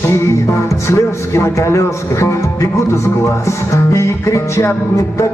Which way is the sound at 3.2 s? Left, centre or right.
Left.